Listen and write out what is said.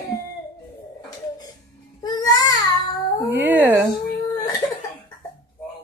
Yeah.